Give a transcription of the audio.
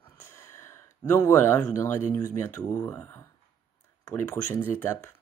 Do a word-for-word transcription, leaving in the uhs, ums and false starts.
Donc voilà, je vous donnerai des news bientôt euh, pour les prochaines étapes.